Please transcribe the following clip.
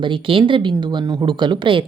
ಕೇಂದ್ರ ಬಿಂದುವನ್ನು ಹುಡುಕಲು ಪ್ರಯತ್ನಿಸಿ.